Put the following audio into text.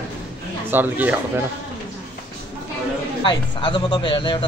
सरले केही हट्दैन। गाइस, आज म तपाईँहरूलाई एउटा।